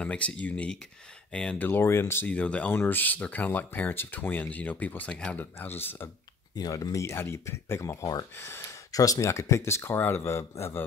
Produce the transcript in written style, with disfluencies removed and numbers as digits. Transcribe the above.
Of makes it unique. And DeLoreans, you know, the owners, they're kind of like parents of twins. You know, people think, how's this, you know, to meet, how do you pick them apart? Trust me, I could pick this car out of a